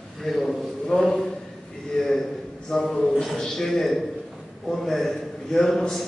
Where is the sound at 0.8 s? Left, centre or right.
Centre.